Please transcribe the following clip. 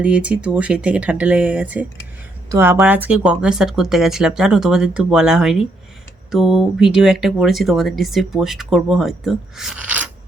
দিয়েছি, তো সেই থেকে ঠান্ডা লেগে গেছে। তো আবার আজকে গঙ্গা স্নান করতে গেছিলাম, জানো, তোমাদের তো বলা হয়নি। তো ভিডিও একটা করেছি, তোমাদের নিশ্চয়ই পোস্ট করবো হয়তো।